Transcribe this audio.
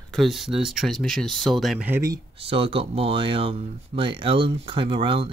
because this transmission is so damn heavy. So I got my mate Alan came around.